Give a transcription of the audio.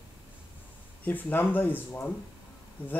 If lambda is 1,